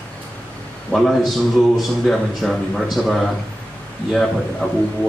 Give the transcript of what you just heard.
Wallahi sun zo sun gaya min cewa mai martaba ya faɗi abubuwa.